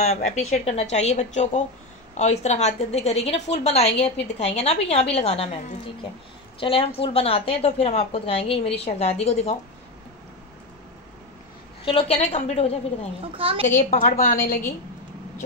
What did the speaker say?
Appreciate करना चाहिए बच्चों को। और इस तरह हाथ गंदे करेगी ना, फूल बनाएंगे फिर दिखाएंगे ना, अभी यहाँ भी लगाना मेहंदी, ठीक है। चले हम फूल बनाते हैं तो फिर हम आपको दिखाएंगे। ये मेरी शहजादी को दिखाओ, चलो कहना कंप्लीट हो जाए फिर दिखाएंगे। देखिए पहाड़ बनाने लगी।